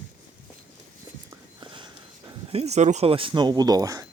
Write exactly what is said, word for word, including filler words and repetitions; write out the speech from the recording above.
І зарухалась новобудова.